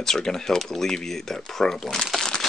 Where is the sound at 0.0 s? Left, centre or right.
Centre.